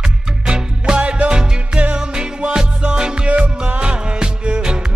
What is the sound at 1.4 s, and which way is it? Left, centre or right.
Music, centre.